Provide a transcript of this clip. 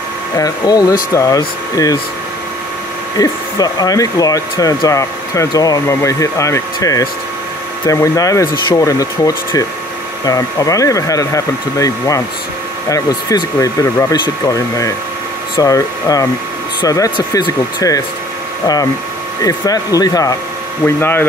And all this does is, if the ohmic light turns on when we hit ohmic test, then we know there's a short in the torch tip. I've only ever had it happen to me once, and it was physically a bit of rubbish that got in there. So that's a physical test. If that lit up, we know